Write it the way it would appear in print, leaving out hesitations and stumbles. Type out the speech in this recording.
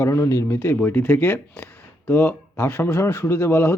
ও নির্মিত এই বইটি থেকে। তো ভাব সম্প্রসারণ শুরুতে বলা হচ্ছে।